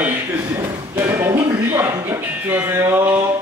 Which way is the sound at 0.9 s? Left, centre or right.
Right.